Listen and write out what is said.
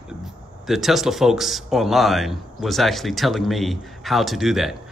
The Tesla folks online was actually telling me how to do that.